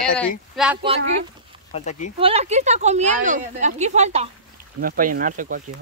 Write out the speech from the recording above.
Aquí. La Cuaqui. Falta aquí. Hola, aquí está comiendo. Aquí falta. No es para llenarse, Cuaqui.